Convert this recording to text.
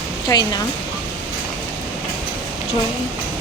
China? Joy.